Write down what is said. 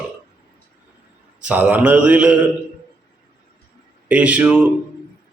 സാധാരണഗതിയിൽ യേശു